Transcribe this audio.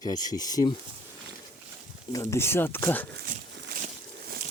5, 6, 7. До десятка.